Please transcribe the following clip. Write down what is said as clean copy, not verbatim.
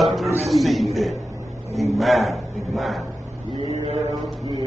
To receive it. Amen. Amen. Yeah.